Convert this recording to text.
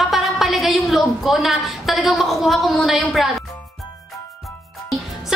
Parang palagay yung loob ko na talagang makukuha ko muna yung product. So,